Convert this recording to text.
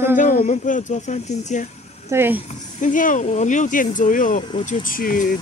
反正我们不要做饭今天。对。今天我6点左右我就去。